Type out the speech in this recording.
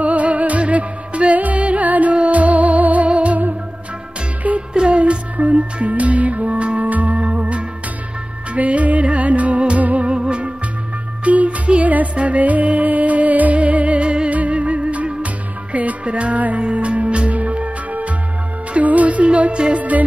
Verano, ¿qué traes contigo? Verano, quisiera saber qué traen tus noches de